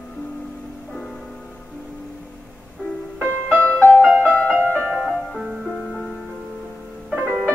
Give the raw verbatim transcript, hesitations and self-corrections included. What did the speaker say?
(no speech)